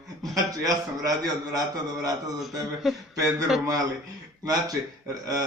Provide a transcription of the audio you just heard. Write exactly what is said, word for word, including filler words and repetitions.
Znači, ja sam radio od vrata do vrata za tebe, Pedro mali. Znači, e,